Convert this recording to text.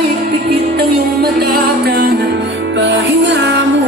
Pikit ang iyong mata, pahinga mo.